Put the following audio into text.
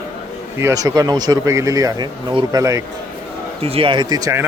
ही अशोका 900 रुपये गेलेली आहे, 9 रुपयाला एक. ती जी आहे ती चायना.